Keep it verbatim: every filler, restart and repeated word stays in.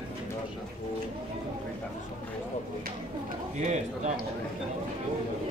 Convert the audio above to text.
Jest, da.